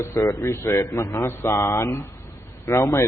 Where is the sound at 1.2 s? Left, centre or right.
Left.